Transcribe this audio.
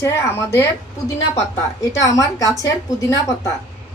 আমাদের পুদিনা পাতা, এটা আমার গাছের পুদিনা পাতা।